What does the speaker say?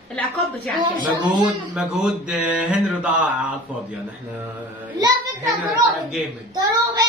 العقاب بتاعك. مجهود هنري ضاع على الفاضي يعني إحنا. لا فكرة. هنري تعب جامد. ده.